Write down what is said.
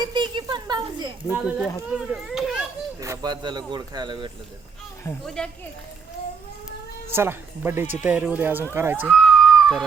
तिघी पण भाऊजे. देते ते हात. तिला बाद झालं, गोड खायला भेटलं तर. उद्या केक. चला, बड्डेची तयारी उद्या अजून करायची तर.